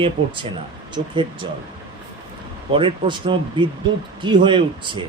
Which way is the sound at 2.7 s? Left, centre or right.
Centre.